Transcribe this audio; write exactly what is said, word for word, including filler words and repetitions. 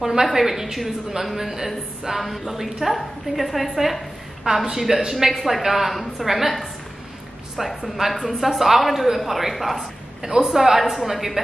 One of my favourite YouTubers at the moment is um, Lolita, I think that's how you say it. Um, she does, she makes like um, ceramics, just like some mugs and stuff. So I want to do a pottery class. And also I just want to get back